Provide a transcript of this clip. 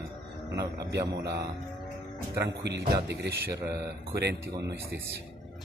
Non abbiamo la tranquillità di crescere coerenti con noi stessi.